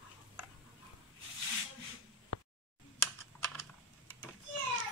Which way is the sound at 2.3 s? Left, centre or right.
Left.